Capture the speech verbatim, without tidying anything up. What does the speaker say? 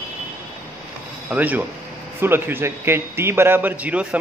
હવે જુઓ શું લખ્યું છે કે ટી બરાબર જીરો.